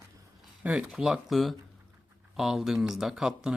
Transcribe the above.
Evet, kulaklığı aldığımızda katlanabilir.